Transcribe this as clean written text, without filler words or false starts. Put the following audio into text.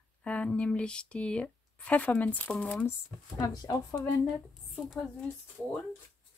Nämlich die Pfefferminzbonbons habe ich auch verwendet. Super süß und